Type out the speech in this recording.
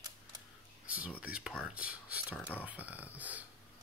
This is what these parts start off as.